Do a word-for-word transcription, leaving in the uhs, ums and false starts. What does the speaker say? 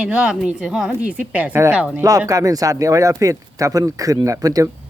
รอบนี้สิฮอดวันที่สิบแปด สิบเก้านี่ รอบการเป็นสัตว์เนี่ยอวัยวะเพศถ้าเพิ่นขึ้นน่ะเพิ่นจะ